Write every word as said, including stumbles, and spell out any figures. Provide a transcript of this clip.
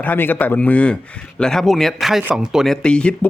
ถ้ามีกระต่ายบนมือ และถ้าพวกเนี้ยถ้าสองตัวเนี้ยตีฮิตปุ๊บ